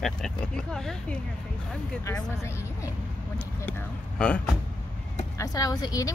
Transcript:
You caught her feeding her face. I'm good this I wasn't eating when he came out. Huh? I said I wasn't eating.